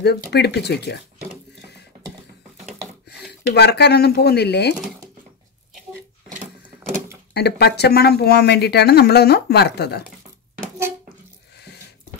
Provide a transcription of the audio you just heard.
ഇത് പിടിപ്പിച്ച് വയ്ക്കുക. ഇത് വറുക്കാനൊന്നും പോകുന്നില്ലേ, അതിന്റെ പച്ചമണം പോകാൻ വേണ്ടിയിട്ടാണ് നമ്മളൊന്ന് വറുത്തത്.